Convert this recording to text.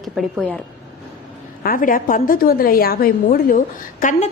పడిపోయారు. ఆవిడ 1953లో కన్న.